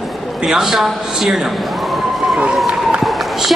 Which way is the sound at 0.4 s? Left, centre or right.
Centre.